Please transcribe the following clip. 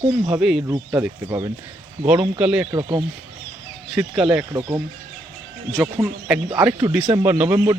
রকমভাবে এর রূপটা দেখতে পাবেন। গরমকালে একরকম, শীতকালে একরকম, যখন আরেকটু ডিসেম্বর, নভেম্বর।